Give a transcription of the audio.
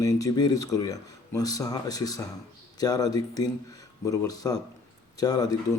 यांची बेरीज करूया. मग 6 असे 6, 4 अधिक 3 बरोबर 7, 4 अधिक 2.